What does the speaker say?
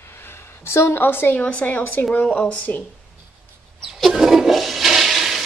Soon LC USA LC Royal LC.